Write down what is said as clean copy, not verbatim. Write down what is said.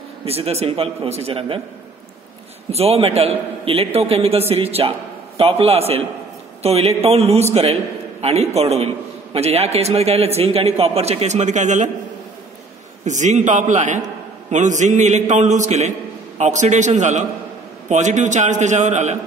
This is the simple procedure. अंदर जो metal electrochemical सिरीजच्या टॉपला असेल तो इलेक्ट्रॉन लूज करेल आणि कोरड होईल. म्हणजे ह्या केसमध्ये काय झालं? झिंक आणि कॉपरच्या केसमध्ये काय झालं? झिंक टॉपला आहे म्हणून झिंकने इलेक्ट्रॉन लूज केले, ऑक्सिडेशन झालं, पॉझिटिव्ह चार्ज त्याच्यावर आला.